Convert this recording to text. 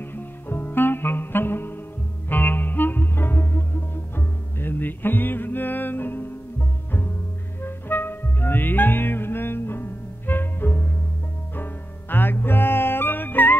In the evening, I gotta get